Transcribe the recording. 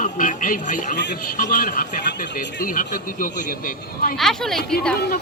এই ভাই, আমাকে সবার হাতে হাতে দেন, দুই হাতে দুটো করে দেন। আসলে কি।